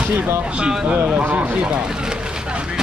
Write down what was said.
四包，四包。